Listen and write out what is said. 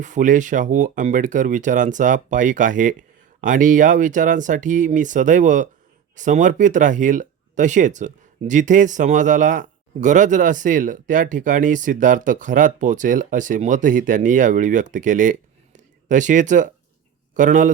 फुले शाहू आंबेडकर विचारांचा पाईक आहे आणि या विचारांसाठी मी सदैव समर्पित राहील. तसेच जिथे समाजाला गरज असेल त्या ठिकाणी सिद्धार्थ खरात पोहोचेल, असे मतही त्यांनी यावेळी व्यक्त केले. तसेच कर्नल.